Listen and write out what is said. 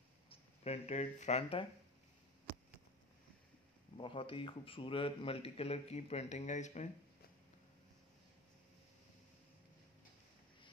Printed front है, बहुत ही खूबसूरत मल्टी कलर की प्रिंटिंग है इसमें।